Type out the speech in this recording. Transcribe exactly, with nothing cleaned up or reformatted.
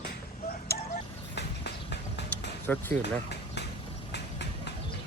สดชื่นเลย